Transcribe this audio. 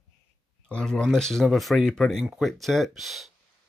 Hello everyone, this is another 3D printing quick tips.